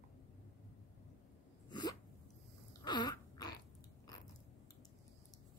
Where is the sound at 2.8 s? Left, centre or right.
Centre.